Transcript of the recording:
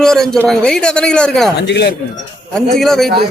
ரூபா ரேஞ்ச் சொல்றாங்க. வெயிட் எத்தனை கிலோ இருக்குண்ணா? 5 கிலோ இருக்குங்க. 5 கிலோ வெயிட்.